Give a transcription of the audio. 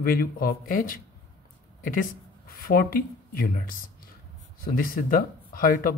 Value of h, it is 40 units. So this is the height of